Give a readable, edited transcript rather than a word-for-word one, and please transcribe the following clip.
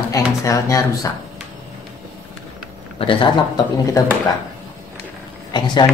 Engselnya rusak. Pada saat laptop ini kita buka, engselnya